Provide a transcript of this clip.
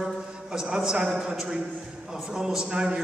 I was outside the country for almost 9 years.